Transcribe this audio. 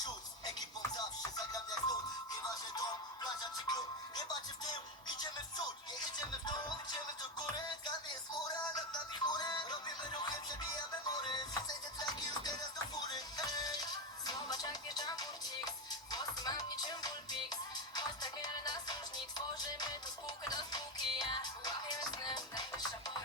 Przód, z ekipą zawsze zagram jak znów. Nieważne dom, plaża czy klub. Nie patrzę w tył, idziemy w przód. Nie idziemy w dół, idziemy do góry. Z nami jest chmura, nad nami chmury. Robimy ruchy, przebijamy mury. Wrzucaj te traki już teraz do fury, ej. Zobacz, jak wjeżdżam Burcix. Włosy mam niczym Vulpix. Choć tak wiele nas różni, tworzymy tu spółkę do spółki, yeah. Łapiemy sny, najwyższa pora.